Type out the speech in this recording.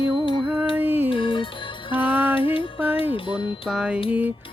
วให้ ขายไปบ่นไป